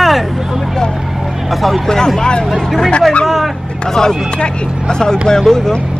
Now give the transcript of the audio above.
That's how we play. Did we play line? That's how we play in Louisville.